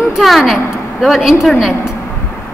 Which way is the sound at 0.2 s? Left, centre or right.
Centre.